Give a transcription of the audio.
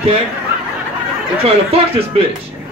Okay? I'm trying to fuck this bitch.